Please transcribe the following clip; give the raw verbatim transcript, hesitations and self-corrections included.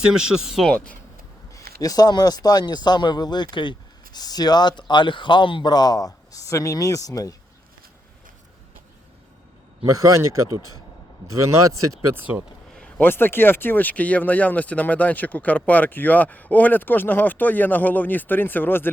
сім тисяч шістсот. І саме останній, саме великий Seat Alhambra. Семимісний. Механіка тут дванадцять тисяч п'ятсот. Ось такі автівочки є в наявності на майданчику CarPark точка U A. Огляд кожного авто є на головній сторінці в розділі.